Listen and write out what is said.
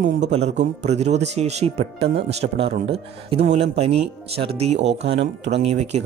മുമ്പ് പലർക്കും പ്രതിരോധശേഷി പെട്ടെന്ന് നഷ്ടപ്പെടാറുണ്ട്. ഇതുമൂലം പനി, ഛർദി, ഓക്കാനം തുടങ്ങിയവയ്ക്ക്.